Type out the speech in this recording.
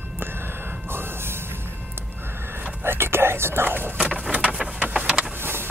Let you guys know.